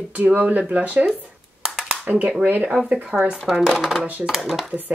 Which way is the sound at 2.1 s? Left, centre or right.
Right.